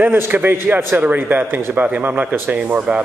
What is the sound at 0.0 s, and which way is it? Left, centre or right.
A man's voice, right.